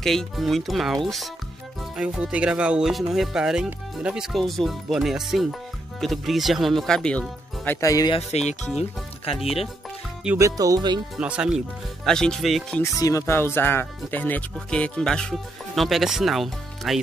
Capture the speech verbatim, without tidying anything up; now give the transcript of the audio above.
Fiquei muito maus. Aí eu voltei a gravar hoje, não reparem. Primeira vez que eu uso boné assim, porque eu tô com preguiça de arrumar meu cabelo. Aí tá eu e a Fei aqui, a Kalira, e o Beethoven, nosso amigo. A gente veio aqui em cima pra usar a internet porque aqui embaixo não pega sinal. Aí